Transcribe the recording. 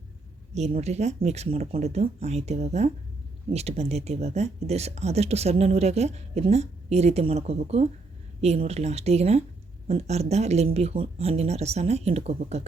ಈಗ ನೋಡ್ರಿ, ಈಗ ಮಿಕ್ಸ್ ಮಾಡ್ಕೊಂಡಿದ್ದು ಆಯ್ತು. ಇವಾಗ ಇಷ್ಟು ಬಂದೈತಿ. ಇವಾಗ ಇದು ಆದಷ್ಟು ಸಣ್ಣ ನೂರಾಗ ಇದನ್ನ ಈ ರೀತಿ ಮಾಡ್ಕೋಬೇಕು. ಈಗ ನೋಡ್ರಿ, ಲಾಸ್ಟಿಗಿನ ಒಂದು ಅರ್ಧ ಲಿಂಬೆ ಹಣ್ಣಿನ ರಸನ ಹಿಂಡ್ಕೋಬೇಕು.